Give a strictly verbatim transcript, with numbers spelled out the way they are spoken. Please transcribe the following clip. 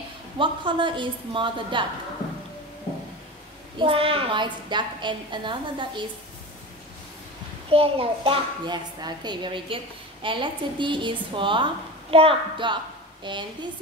What color is mother duck? Is White. White duck, and another duck is yellow duck. Yes, okay, very good. And letter D is for dog. Dog. And this